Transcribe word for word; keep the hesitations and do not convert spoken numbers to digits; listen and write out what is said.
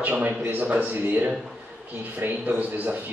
É uma empresa brasileira que enfrenta os desafios.